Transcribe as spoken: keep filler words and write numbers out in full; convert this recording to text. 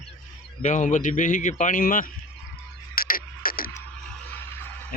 બેહું બધી બેસી ગઈ પાણીમાં.